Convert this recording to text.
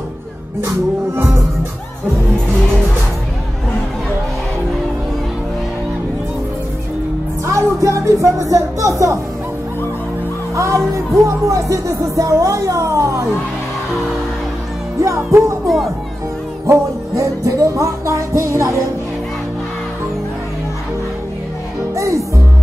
Me over. All you can defend yourself, go so. All the poor boy citizens say, why? Yeah, poor boy. Oh, empty them hot 19 of them. Is.